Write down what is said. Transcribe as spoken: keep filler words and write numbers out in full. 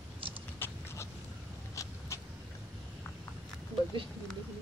Baju.